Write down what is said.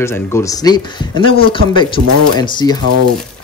And go to sleep, and then we'll come back tomorrow and see how